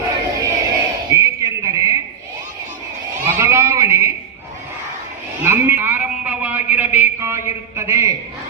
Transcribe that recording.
ಏಕೆಂದರೆ ಬದಲಾವಣೆ ನಮ್ಮ ಆರಂಭವಾಗಿರಬೇಕಾಗಿರುತ್ತದೆ.